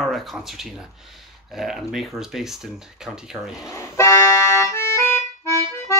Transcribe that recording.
Concertina, and the maker is based in County Kerry.